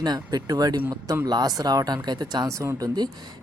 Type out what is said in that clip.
పెట్టుబడి మొత్తం లాస్ రావడానికి అయితే ఛాన్స్ ఉంటుంది.